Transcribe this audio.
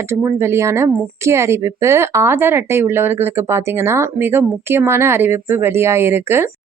சற்று முன் வெளியான முக்கிய அறிவிப்பு. ஆதார் அட்டை உள்ளவர்களுக்கு பார்த்தீங்கன்னா மிக முக்கியமான அறிவிப்பு வெளியாகிருக்கு.